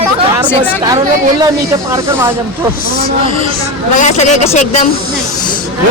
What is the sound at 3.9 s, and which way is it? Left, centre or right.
Speech, centre.